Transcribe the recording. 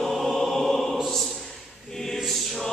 Ghost is.